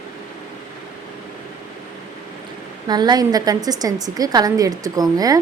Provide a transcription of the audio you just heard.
நல்லா இந்த கன்சிஸ்டன்சிக்கு கலந்து எடுத்துக்கோங்க.